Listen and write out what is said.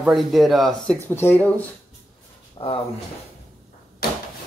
I've already did 6 potatoes.